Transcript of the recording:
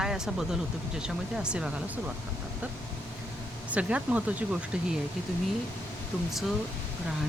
काय असा बदल होतो की ज्याच्यामुळे ते असे वागायला सुरुवात करतात? तर सगळ्यात महत्त्वाची गोष्ट ही आहे की तुम्ही तुमचं राहणी.